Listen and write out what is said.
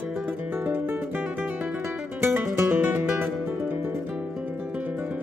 (no speech)